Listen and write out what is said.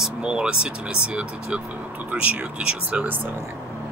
Мало растительности, вот эти вот, тут ручеек течет с левой стороны.